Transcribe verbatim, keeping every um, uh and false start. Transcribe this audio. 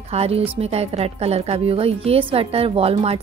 दिखा रही हूँ, इसमें का एक रेड कलर का भी होगा। ये स्वेटर वॉलमार्ट।